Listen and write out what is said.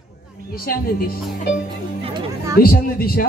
Isha Nitish. Isha Nitish.